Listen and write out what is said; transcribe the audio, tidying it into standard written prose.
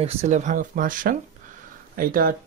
এক্সেলের version. এটা।